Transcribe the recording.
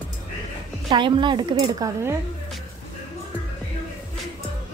டைம்லாம் எடுக்கவே எடுக்காது.